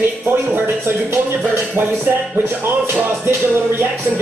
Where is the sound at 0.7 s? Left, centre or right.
Right.